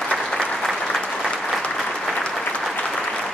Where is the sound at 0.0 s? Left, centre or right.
Centre.